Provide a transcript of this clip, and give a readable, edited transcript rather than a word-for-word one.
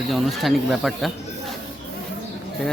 যে আনুষ্ঠানিক ব্যাপারটা, ঠিক।